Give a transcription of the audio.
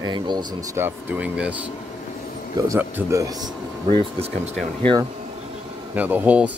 Angles and stuff doing this. Goes up to the roof. This comes down here. Now the whole